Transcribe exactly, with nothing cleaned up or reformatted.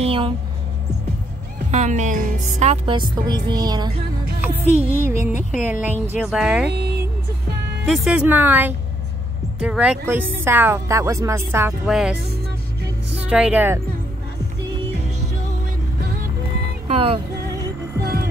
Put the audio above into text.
I'm in southwest Louisiana. I see you in there, little angel bird. This is my directly south. That was my southwest. Straight up. Oh.